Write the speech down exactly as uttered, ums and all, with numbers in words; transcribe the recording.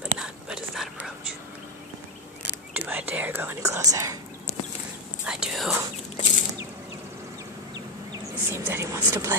But not, but does not approach. Do I dare go any closer? I do. It seems that he wants to play.